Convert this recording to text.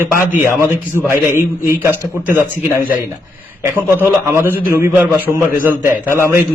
পা দিয়ে আমাদের কিছু ভাইরা এই কাজটা করতে যাচ্ছে কিনা আমি জানি না। এখন কথা হলো, আমাদের যদি রবিবার বা সোমবার রেজাল্ট দেয়, তাহলে আমরা এই